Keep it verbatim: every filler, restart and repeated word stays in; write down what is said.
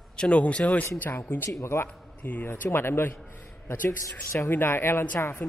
Channel Hùng Xe Hơi xin chào quý anh chị và các bạn. Thì trước mặt em đây là chiếc xe Hyundai Elantra phiên.